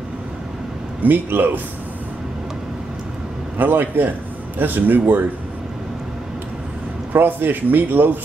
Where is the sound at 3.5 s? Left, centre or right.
Right.